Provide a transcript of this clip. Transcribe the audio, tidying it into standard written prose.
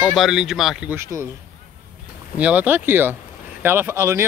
Olha o barulhinho de mar, que gostoso. E ela tá aqui, ó. A Luninha